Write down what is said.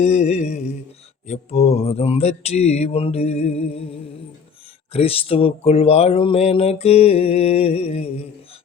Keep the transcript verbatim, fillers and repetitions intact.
எப்போதும் வெற்றி உண்டு. கிறிஸ்துவுக்குள் வாழும் எனக்கு.